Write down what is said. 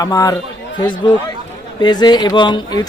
আমার ফেসবুক পেজে এবং।